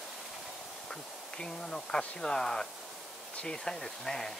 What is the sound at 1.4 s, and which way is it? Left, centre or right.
Speech, centre.